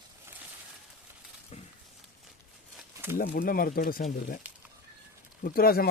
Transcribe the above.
எல்லாம் புன்னை மரத்தோடு சேர்ந்தது. ருத்ராட்ச.